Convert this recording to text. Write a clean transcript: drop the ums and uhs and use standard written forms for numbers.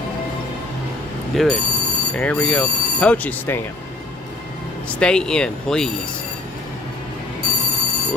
Do it. There we go. Postage stamp. Stay in, please.